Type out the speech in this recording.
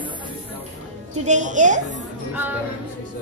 Today is?